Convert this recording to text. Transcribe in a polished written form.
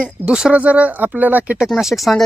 दुसरं जर आपल्याला कीटकनाशक सांगायचं.